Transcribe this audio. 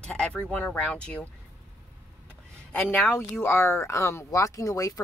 to everyone around you. And now you are walking away from